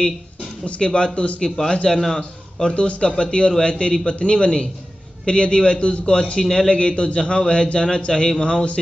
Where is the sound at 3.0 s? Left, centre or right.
Left.